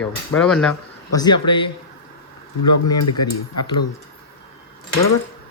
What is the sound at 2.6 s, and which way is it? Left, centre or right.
Speech, left.